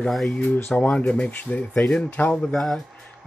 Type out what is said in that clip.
I used. I wanted to make sure that if they didn't tell the